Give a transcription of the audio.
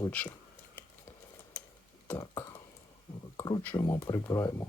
Швидше. Так, викручуємо, прибираємо.